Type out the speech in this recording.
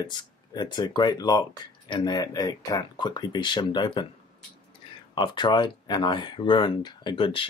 It's a great lock in that it can't quickly be shimmed open. I've tried and I ruined a good